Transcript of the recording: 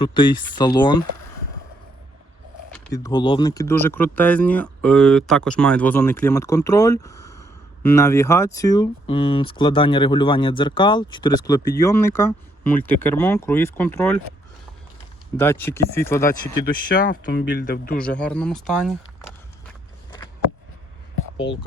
Крутий салон. Підголовники дуже крутезні. Також має двозонний клімат-контроль, навігацію, складання, регулювання дзеркал, 4 склопідйомника, мультикермо, круїз-контроль, датчики світла, датчики доща. Автомобіль йде в дуже гарному стані. Полка.